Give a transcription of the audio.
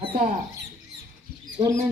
आता 2 मिनिट.